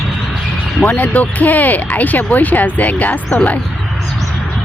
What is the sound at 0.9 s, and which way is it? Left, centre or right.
Speech, left.